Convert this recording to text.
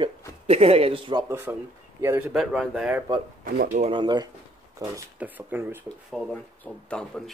Yeah, just dropped the phone. Yeah, there's a bit round there, but I'm not going on there because the fucking roof's about to fall down. It's all damp and